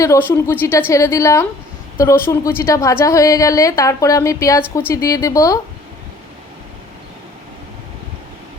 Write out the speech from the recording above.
রসুন কুচিটা ছেড়ে দিলাম। তো রসুন কুচিটা ভাজা হয়ে গেলে তারপরে আমি পেঁয়াজ কুচি দিয়ে দেব।